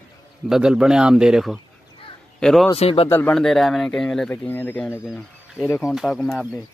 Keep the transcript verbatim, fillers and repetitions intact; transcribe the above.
बदल बने आम दे देखो, ये रोज ही बदल बनदे रहे मैंने कहीं वेले ते किवें ते कहीं वेले किवें। ये देखो हुन तक मैं आपदी।